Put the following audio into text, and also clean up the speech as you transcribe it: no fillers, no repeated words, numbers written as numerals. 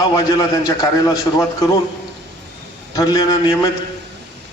वाजेला त्यांच्या कार्याला सुरुवात करून ठरलेल्या नियमित.